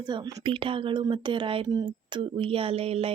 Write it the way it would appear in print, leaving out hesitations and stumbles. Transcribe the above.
ಪೀಠಗಳು ಮತ್ತು ರಾಯರದ್ದು ಉಯ್ಯಾಲೆ ಎಲ್ಲ.